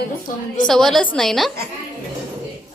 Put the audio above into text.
सवालच नाही ना.